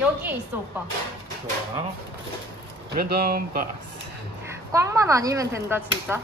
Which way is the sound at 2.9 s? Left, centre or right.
Right.